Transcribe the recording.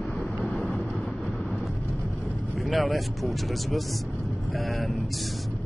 We've now left Port Elizabeth and